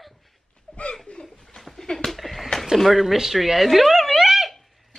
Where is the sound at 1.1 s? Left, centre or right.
Left.